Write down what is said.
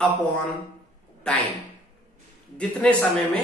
Upon time, जितने समय में।